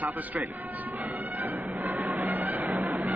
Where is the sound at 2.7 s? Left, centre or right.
Right.